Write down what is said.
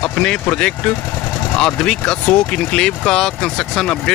अपने project Advik Ashok enclave का construction update.